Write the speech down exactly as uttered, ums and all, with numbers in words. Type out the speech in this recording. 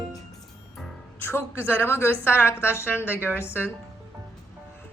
Çok güzel ama göster, arkadaşların da görsün.